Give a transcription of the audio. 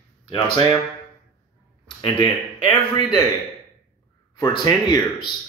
You know what I'm saying? And then every day for 10 years,